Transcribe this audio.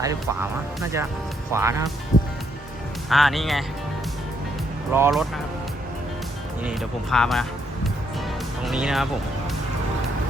ายหรือขวาวะน่าจะขวานะครับ นี่ไง รอรถนะครับ นี่เดี๋ยวผมพามา ตรงนี้นะครับผม